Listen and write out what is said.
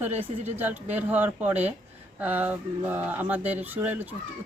SSC result বের হওয়ার পরে আমাদের সুরাইল।